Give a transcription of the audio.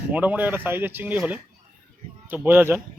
মোটামুটি একটা সাইজের চিংড়ি হলে তো বোঝা যায়।